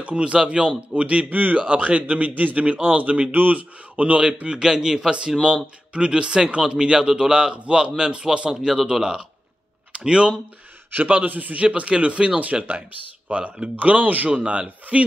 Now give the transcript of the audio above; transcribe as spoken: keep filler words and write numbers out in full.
Que nous avions au début, après deux mille dix, deux mille onze, deux mille douze, on aurait pu gagner facilement plus de cinquante milliards de dollars, voire même soixante milliards de dollars. اليوم, je parle de ce sujet parce qu'il y a le Financial Times. Voilà, le grand journal.